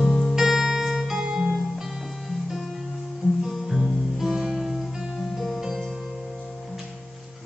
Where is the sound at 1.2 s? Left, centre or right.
Centre.